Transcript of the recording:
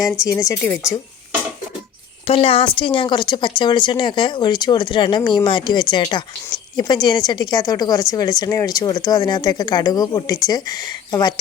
ഞാൻ ചീനച്ചട്ടി വെച്ചു. ഇപ്പം ലാസ്റ്റ് ഞാൻ കുറച്ച് പച്ച വെളിച്ചെണ്ണയൊക്കെ ഒഴിച്ചു കൊടുത്തിട്ടാണ് മീൻ മാറ്റി വെച്ചേട്ടോ. ഇപ്പം ചീനച്ചട്ടിക്കകത്തോട്ട് കുറച്ച് വെളിച്ചെണ്ണ ഒഴിച്ചു കൊടുത്തു. അതിനകത്തേക്ക് കടുക് പൊട്ടിച്ച്.